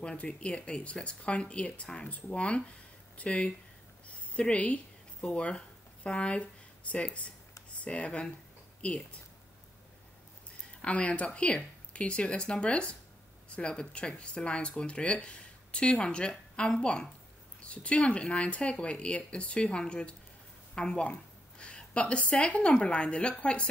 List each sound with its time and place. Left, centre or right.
0.0 s speech: centre
10.8 s a woman's voice: left